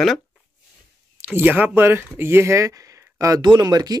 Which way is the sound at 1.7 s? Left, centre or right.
Right.